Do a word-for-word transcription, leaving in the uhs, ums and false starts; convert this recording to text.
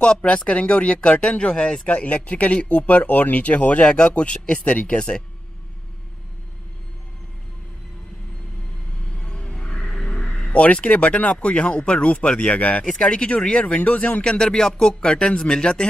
को आप प्रेस करेंगे और ये कर्टन जो है इसका इलेक्ट्रिकली ऊपर और नीचे हो जाएगा कुछ इस तरीके से। और इसके लिए बटन आपको यहाँ ऊपर रूफ पर दिया गया है। इस गाड़ी की जो रियर विंडोज हैं उनके अंदर भी आपको कर्टन्स मिल जाते हैं।